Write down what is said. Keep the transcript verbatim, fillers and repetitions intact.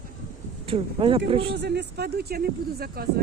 А я прийшла. Поки морози не спадуть, я не буду заказувати.